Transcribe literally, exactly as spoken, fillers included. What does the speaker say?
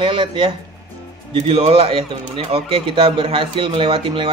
Lelet ya. Jadi Lola ya teman-teman ya. Oke, kita berhasil melewati melewati.